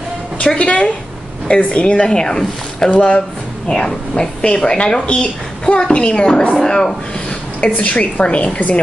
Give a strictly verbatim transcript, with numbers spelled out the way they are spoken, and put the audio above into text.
Turkey Day is eating the ham. I love ham, my favorite. And I don't eat pork anymore, so it's a treat for me because you know.